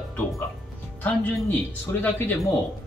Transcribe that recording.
どうか、単純にそれだけでも。